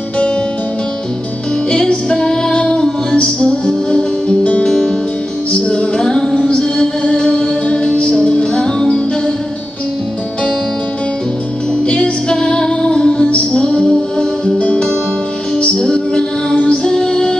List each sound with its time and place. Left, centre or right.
1.7 s music: centre
4.6 s music: centre
5.5 s music: centre
11.8 s music: centre
15.6 s music: centre